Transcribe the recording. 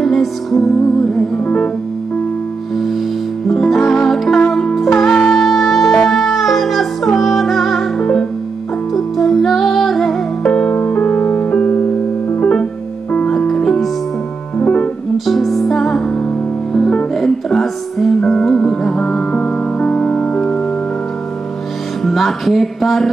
Scure, una campana suona a tutte l'ore, ma Cristo non ci sta dentro a ste mura. Ma che parla.